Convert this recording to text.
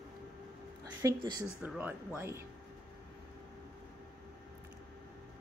I think this is the right way.